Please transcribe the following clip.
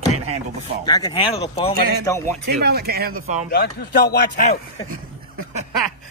Can't handle the foam. I can handle the foam, I just don't want to. Team Element can't handle the foam. I just don't want to.